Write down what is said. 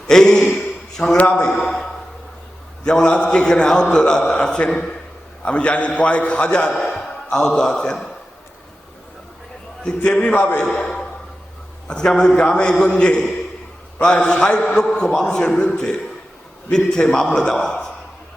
এই সংগ্রামে যেমন আজকে এখানে আহতরা আছেন, আমি জানি কয়েক হাজার আহত আছেন, ঠিক তেমনিভাবে আজকে আমাদের গ্রামে গঞ্জে প্রায় 60 লক্ষ মানুষের বিরুদ্ধে মিথ্যে মামলা দেওয়া আছে।